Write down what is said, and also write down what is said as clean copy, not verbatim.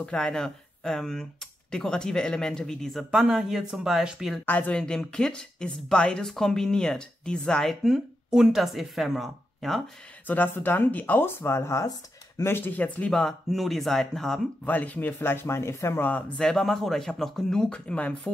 Kleine dekorative Elemente wie diese Banner hier zum Beispiel. Also in dem Kit ist beides kombiniert, die Seiten und das Ephemera, ja, sodass du dann die Auswahl hast, möchte ich jetzt lieber nur die Seiten haben, weil ich mir vielleicht mein Ephemera selber mache oder ich habe noch genug in meinem